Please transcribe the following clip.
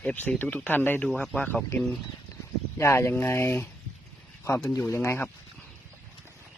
FC ทุกๆท่านได้ดูครับว่าเขากิน หญ้ายังไง ความเป็นอยู่ยังไงครับ